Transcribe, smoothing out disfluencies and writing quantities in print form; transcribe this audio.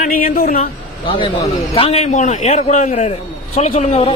நீங்க எந்த ஊர்னா? காங்கேயம் போகணும். ஏறக்கூடாதுங்கிறாரு. சொல்ல சொல்லுங்க அவரை.